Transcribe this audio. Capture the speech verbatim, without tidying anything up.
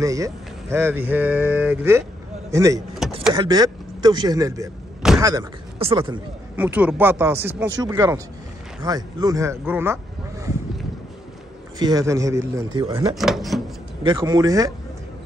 هنايا هذه هكذا هنايا تفتح الباب توشي هنا الباب هذا مك الصلاة النبي. moteur boîte suspension بال garantie. هاي لونها grenat، فيها ثاني هذه الانتيو هنا. قال لكم مولاها.